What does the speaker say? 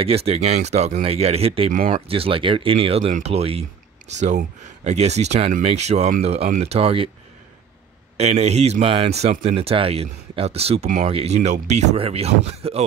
I guess they're gang stalkers and they got to hit their mark just like any other employee. So I guess he's trying to make sure I'm the target. And then he's buying something Italian out the supermarket, you know, beef ravioli.